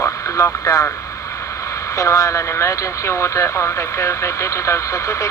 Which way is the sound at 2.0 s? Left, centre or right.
Left.